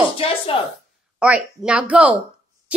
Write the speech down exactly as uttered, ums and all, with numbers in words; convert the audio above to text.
Dress up. All right, now go.